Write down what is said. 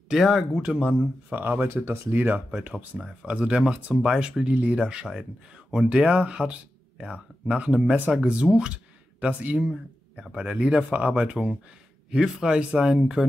Der gute Mann verarbeitet das Leder bei Tops Knife. Also der macht zum Beispiel die Lederscheiden. Und der hat ja nach einem Messer gesucht, das ihm ja bei der Lederverarbeitung hilfreich sein